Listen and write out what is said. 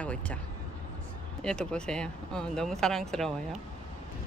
하고 있죠. 얘도 보세요. 너무 사랑스러워요.